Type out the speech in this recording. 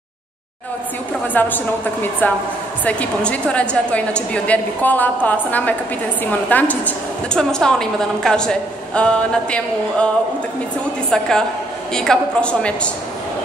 Upravo je završena utakmica sa ekipom Žitorađa, to je inače bio derbi kola, pa sa nama je kapiten Simona Tančić. Da čujemo šta ona ima da nam kaže na temu utakmice, utisaka i kako je prošao meč.